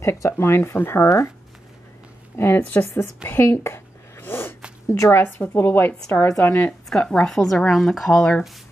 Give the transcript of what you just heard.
Picked up mine from her. And it's just this pink dress with little white stars on it. It's got ruffles around the collar.